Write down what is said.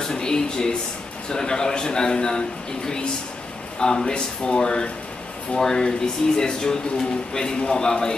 Ages, so nagkakaroon siya lalo ng increased risk for diseases due to pwedeng bumababa yung